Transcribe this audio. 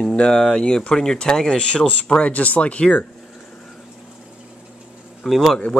And you put in your tank and the shit will spread just like here. I mean, look, it